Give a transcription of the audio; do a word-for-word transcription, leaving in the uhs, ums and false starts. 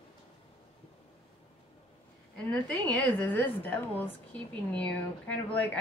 And the thing is, is this devil's keeping you kind of like,